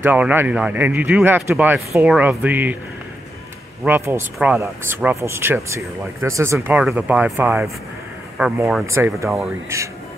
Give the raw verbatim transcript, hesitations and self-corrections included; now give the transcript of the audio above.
a dollar ninety-nine. And you do have to buy four of the Ruffles products, Ruffles chips here. Like, this isn't part of the buy five or more and save a dollar each.